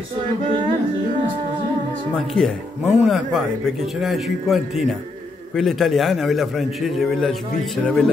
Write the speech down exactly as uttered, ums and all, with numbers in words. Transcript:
Sono impegnati, io una sposina. Ma chi è? Ma una quale? Perché ce n'è una cinquantina. Quella italiana, quella francese, quella svizzera, quella